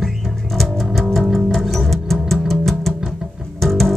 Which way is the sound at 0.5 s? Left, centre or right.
Centre.